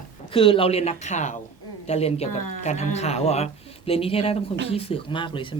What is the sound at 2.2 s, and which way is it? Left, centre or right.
Speech, left.